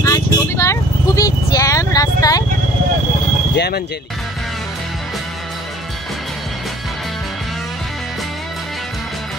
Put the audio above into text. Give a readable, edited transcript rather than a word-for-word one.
আজ রবিবার, খুবই জ্যাম রাস্তায়। Jam and jelly.